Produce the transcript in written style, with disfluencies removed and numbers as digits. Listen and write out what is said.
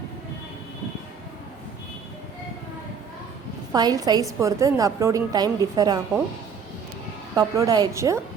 File size பொறுத்து இந்த uploading time differ ஆகும். இப்போ அப்லோட் ஆயிடுச்சு.